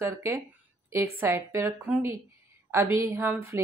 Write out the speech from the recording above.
करके एक साइड पे रखूँगी। अभी हम फ्लेम।